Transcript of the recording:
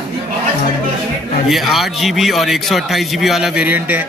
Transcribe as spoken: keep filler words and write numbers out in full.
ये आठ G B और एक सौ अट्ठाईस जी बी वाला वेरिएंट है।